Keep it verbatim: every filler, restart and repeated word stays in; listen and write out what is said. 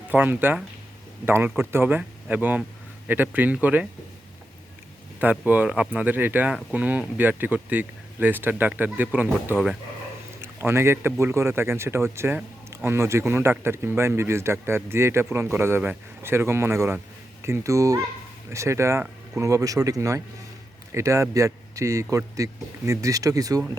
ফর্মটা ডাউনলোড করতে হবে এবং এটা প্রিন্ট করে তারপর আপনাদের এটা কোনো বিআরটি কর্তৃক রেজিস্টার্ড ডাক্তার দিয়ে পূরণ করতে হবে। অনেকে একটা ভুল করে থাকেন, সেটা হচ্ছে অন্য যে কোনো ডাক্তার কিংবা এমবিবিএস ডাক্তার দিয়ে এটা পূরণ করা যাবে সেরকম মনে করেন, কিন্তু সেটা কোনোভাবে সঠিক নয়। এটা বিআরটি কর্তৃক নির্দিষ্ট কিছু।